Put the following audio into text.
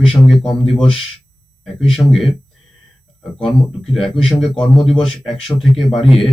সঙ্গে কম দিবস, একই সঙ্গে কর্মদিবস 100 থেকে বাড়িয়ে।